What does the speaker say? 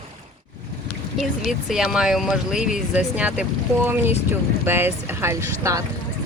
І звідси я маю можливість засняти повністю весь Гальштат.